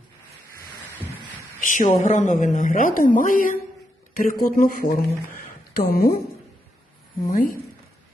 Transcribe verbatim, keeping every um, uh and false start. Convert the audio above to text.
Що гроно винограду має трикутну форму. Тому ми